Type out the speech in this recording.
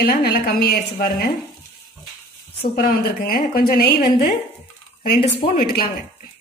எல்லாம் நல்லா கம்மியாயிருச்சு பாருங்க, சூப்பராக வந்திருக்குங்க. கொஞ்சம் நெய் வந்து 2 ஸ்பூன் விட்டுக்கலாங்க.